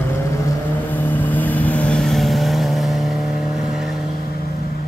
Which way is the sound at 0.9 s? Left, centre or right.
Left.